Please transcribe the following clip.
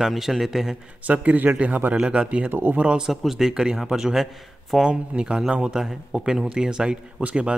Examination लेते हैं, सबकी रिजल्ट यहाँ पर अलग आती है। तो ओवरऑल सब कुछ देखकर यहाँ पर जो है फॉर्म निकालना होता है, ओपन होती है साइट, उसके बाद।